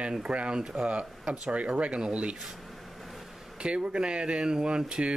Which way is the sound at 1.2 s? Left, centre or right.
Centre.